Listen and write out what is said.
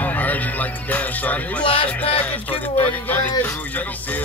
I heard you like the dance, shawty. Flash package giveaway, you guys. You can see.